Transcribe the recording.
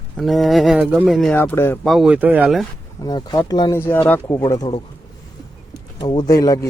અને ગમે ને આપણે પાવું હોય તોય હાલે. અને ખાટલા નીચે આ રાખવું પડે થોડુંક, ઉધઈ લાગી.